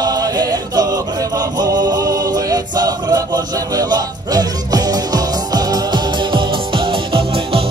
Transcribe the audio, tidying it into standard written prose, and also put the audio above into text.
Эх, доброго молодца, про Боже мила. Эх, ты.